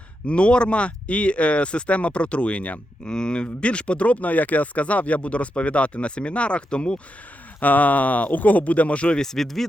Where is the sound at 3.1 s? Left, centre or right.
Centre.